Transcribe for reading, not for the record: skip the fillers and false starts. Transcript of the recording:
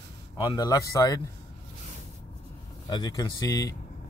On the left side, as you can see,